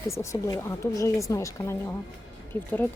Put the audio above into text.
Якийсь особливий. А, тут вже є знижка на нього. 1,5.